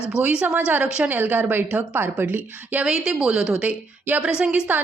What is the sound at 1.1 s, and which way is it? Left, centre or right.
A woman's voice, right.